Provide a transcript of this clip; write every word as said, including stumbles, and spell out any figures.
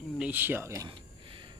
Malaysia, geng.